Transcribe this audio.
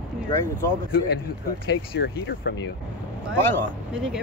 Right? It's all been Who takes your heater from you? Bylong. They take